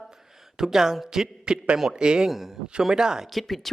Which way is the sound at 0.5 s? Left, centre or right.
Centre.